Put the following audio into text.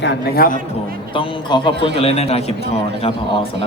กันนะครับ ครับผมต้องขอขอบคุณกันเลยนะกาเข็มทองนะครับผอสำนัก